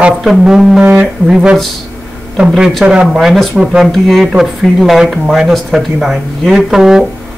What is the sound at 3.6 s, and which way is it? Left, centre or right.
Speech, centre.